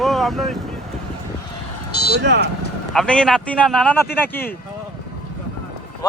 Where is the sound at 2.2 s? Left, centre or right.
Right.